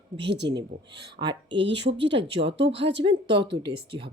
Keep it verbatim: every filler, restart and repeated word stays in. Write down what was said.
ভেজে নেব। আর এই সবজিটা যত ভাজবেন তত টেস্টি হবে।